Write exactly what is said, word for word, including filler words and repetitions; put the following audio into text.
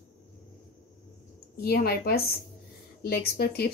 ये हमारे पास लेग्स पर क्लिप्स।